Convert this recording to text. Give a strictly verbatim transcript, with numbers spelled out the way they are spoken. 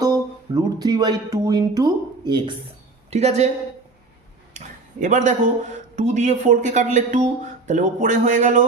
Root three by two into x, ঠিক আছে? এবার দেখো, টু দিয়ে ফোরকে কাটলে টু, তাহলে ওপরে হয়ে গেল।